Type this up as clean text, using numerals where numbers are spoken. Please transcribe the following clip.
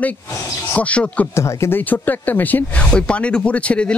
অনেক কসরত করতে হয়, কিন্তু এই ছোট্ট একটা মেশিন ওই পানির উপরে ছেড়ে দিলে।